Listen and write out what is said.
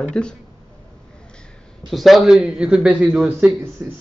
Like this. So suddenly you could basically do a